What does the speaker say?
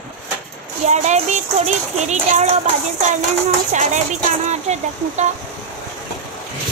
ଇଆଡ଼େ ବି ଖୁଡ଼ି ଖିରି ଚାଉଳ ଭାଜି ସାରିଲେନ, ସିଆଡ଼େ ବି କାଣା ଅଛେ ଦେଖୁଁ ତ।